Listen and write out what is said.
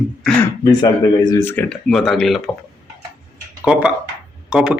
ಬಿಸಾಕ್ದೆ guys biscuit, ಗೊತ್ತಾಗ್ಲಿಲ್ಲ ಪಾಪ. ಕೋಪ ಕೋಪ.